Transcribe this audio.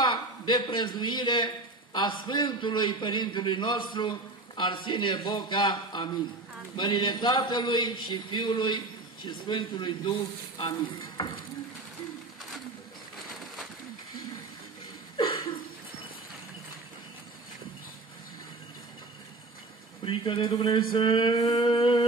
De prăznuire a Sfântului Părintelui nostru Arsenie Boca. Amin. Mărire Tatălui și Fiului și Sfântului Duh. Amin. Frică de Dumnezeu.